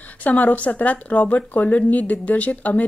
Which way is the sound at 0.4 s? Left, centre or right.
Left.